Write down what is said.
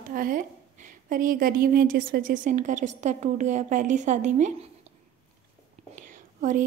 है, पर ये गरीब हैं जिस वजह से इनका रिश्ता टूट गया पहली शादी में। और ये।